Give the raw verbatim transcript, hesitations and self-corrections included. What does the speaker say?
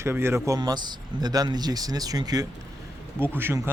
Bir yere konmaz. Neden diyeceksiniz? Çünkü bu kuşun